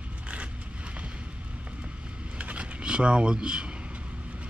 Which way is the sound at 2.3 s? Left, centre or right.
Right.